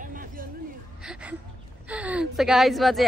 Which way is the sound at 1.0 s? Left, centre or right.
Centre.